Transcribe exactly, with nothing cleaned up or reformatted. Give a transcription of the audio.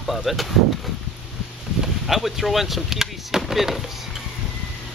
Of it, I would throw in some P V C fittings.